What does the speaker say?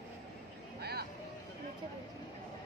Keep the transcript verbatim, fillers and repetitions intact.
नीचे।